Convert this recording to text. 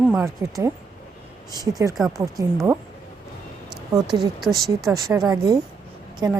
মার্কেটে শীতের কাপড় কিনবো। অতিরিক্ত শীত আসার আগেই কেনা।